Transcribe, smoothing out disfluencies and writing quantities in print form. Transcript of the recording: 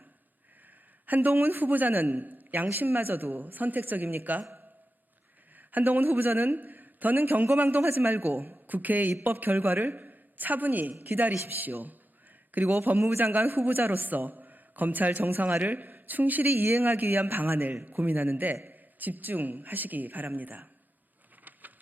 한동훈 후보자는 양심마저도 선택적입니까? 한동훈 후보자는 더는 경거망동하지 말고 국회의 입법 결과를 차분히 기다리십시오. 그리고 법무부 장관 후보자로서 검찰 정상화를 충실히 이행하기 위한 방안을 고민하는데 집중하시기 바랍니다.